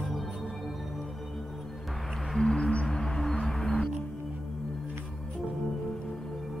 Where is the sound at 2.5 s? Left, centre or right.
Left.